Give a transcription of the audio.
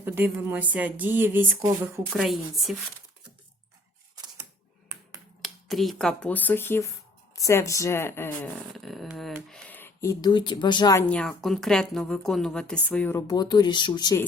Подивимося дії військових українців. Трійка посохів. Це вже йдуть бажання конкретно виконувати свою роботу, рішуче.